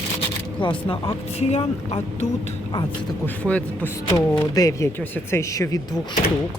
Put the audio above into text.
Класна акція. А тут, це також фует по 109, ось оцей, що від двох штук.